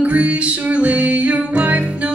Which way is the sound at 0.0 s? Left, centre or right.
Right.